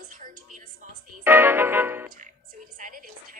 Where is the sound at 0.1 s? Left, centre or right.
Right.